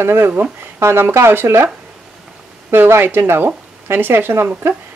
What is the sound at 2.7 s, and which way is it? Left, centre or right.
Speech, right.